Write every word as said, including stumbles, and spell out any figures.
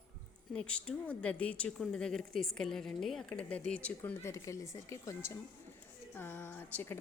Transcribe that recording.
Next Dadhichi కుండ దగ్గరికి తీసుకెళ్ళాడండి. అక్కడ దధీచి కుండ దగ్గరికి వెళ్ళేసరికి కొంచెం చీకటి.